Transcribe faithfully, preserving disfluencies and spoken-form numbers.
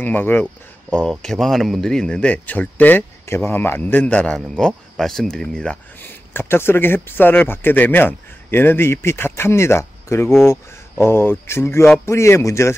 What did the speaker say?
막을 어, 개방하는 분들이 있는데 절대 개방하면 안 된다라는 거 말씀드립니다. 갑작스럽게 햇살을 받게 되면 얘네들 잎이 다 탑니다. 그리고 어, 줄기와 뿌리에 문제가